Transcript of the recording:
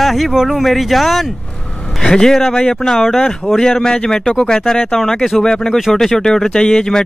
ही बोलूं मेरी जान। ये रहा भाई अपना ऑर्डर। और यार मैं जोमेटो को कहता रहता हूँ ना कि सुबह अपने को छोटे छोटे ऑर्डर चाहिए, जोमेटो।